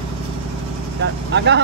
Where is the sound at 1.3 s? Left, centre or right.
Right.